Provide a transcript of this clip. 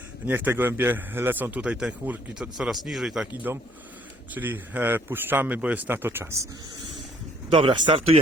Niech te gołębie lecą tutaj, te chmurki coraz niżej tak idą, czyli puszczamy, bo jest na to czas. Dobra, startujemy.